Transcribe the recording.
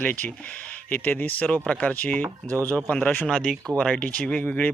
इत्यादी सर्व प्रकारची जवळजवळ 1500 अधिक व्हरायटीची वेगवेगळी.